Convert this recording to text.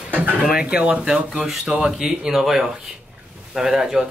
Como é que é o hotel que eu estou aqui em Nova York? Na verdade, o